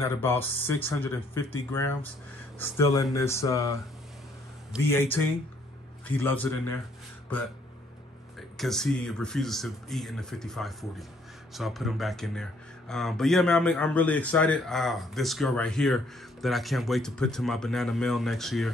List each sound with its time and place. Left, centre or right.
0.0 s speech: centre
8.4 s speech: centre